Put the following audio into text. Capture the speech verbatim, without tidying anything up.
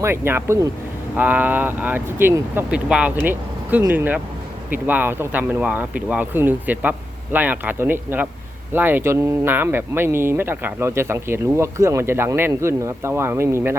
ไม่อย่าพึ่งอ่าอ่าจริงๆต้องปิดวาล์วตัวนี้ครึ่งหนึ่งนะครับ ปิดวาล์วต้องทำเป็นวาล์วนะปิดวาล์วครึ่งหนึ่งเสร็จปั๊บไล่อากาศตัวนี้นะครับ ไล่จนน้ำแบบไม่มีเม็ดอากาศเราจะสังเกตรู้ว่าเครื่องมันจะดังแน่นขึ้นนะครับถ้าว่าไม่มีเม็ด